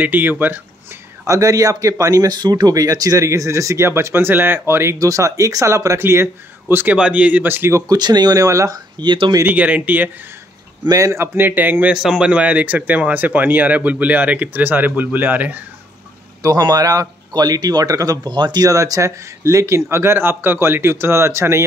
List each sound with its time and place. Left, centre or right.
0.0 s speech: right
1.2 s speech: right
4.9 s speech: right
7.0 s speech: centre
7.4 s speech: right
7.9 s speech: right
9.0 s speech: right
9.5 s speech: centre
10.9 s speech: right
11.3 s speech: right
11.9 s speech: centre
16.4 s speech: right
18.7 s speech: right